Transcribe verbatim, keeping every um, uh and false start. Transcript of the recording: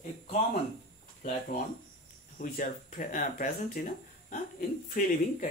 A common flatworm which are pre- uh, present in a, uh, in free living.